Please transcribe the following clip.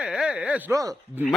Slow.